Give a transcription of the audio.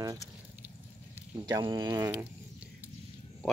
Mình trồng.